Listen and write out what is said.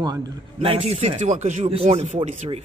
1961, because you were born in 43.